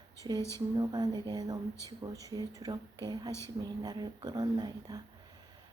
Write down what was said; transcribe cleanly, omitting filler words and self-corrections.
주의 진노가 내게 넘치고 주의 두렵게 하심이 나를 끌었나이다.